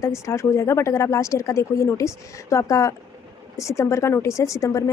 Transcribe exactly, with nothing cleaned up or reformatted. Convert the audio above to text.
तक स्टार्ट हो जाएगा। बट अगर आप लास्ट ईयर का देखो ये नोटिस तो आपका सितंबर का नोटिस है, सितंबर में।